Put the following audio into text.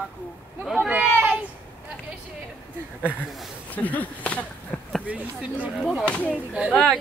No pojď! Běží si pro Tak.